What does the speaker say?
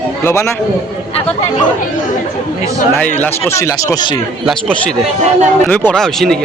ল'বা না? নাই, লাজ কৰছি, লাজ কৰছি, লাজ কৰছি দে। তুমি পঢ়া হৈছে নেকি?